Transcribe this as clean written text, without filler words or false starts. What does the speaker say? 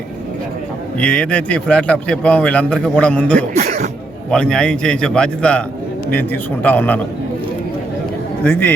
ఏదైతే ఈ ఫ్లాట్లు అప్పచెప్పామో వీళ్ళందరికీ కూడా ముందు వాళ్ళకి న్యాయం చేయించే బాధ్యత నేను తీసుకుంటా ఉన్నాను. ఇది.